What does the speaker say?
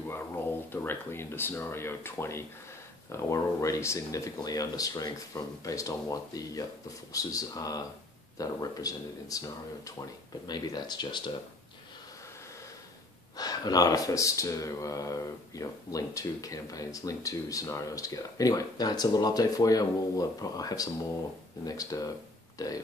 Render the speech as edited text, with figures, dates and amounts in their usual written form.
Roll directly into scenario 20. We're already significantly understrength from based on what the forces are that are represented in scenario 20. But maybe that's just an artifice to link two campaigns, link two scenarios together. Anyway, that's a little update for you, and we'll have some more the next day.